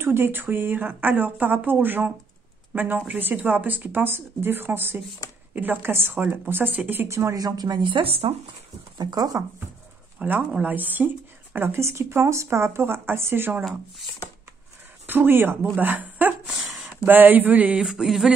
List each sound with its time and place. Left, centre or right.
0.0 s speech: right
7.1 s speech: right
7.3 s speech: right
8.9 s speech: right
10.2 s a woman's voice: right
11.8 s speech: right
15.0 s speech: right
16.4 s a sound: centre
17.0 s speech: right
17.7 s a sound: centre